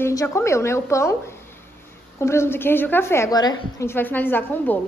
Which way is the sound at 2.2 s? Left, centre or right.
Centre.